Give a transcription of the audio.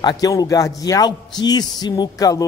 Aqui é um lugar de altíssimo calor.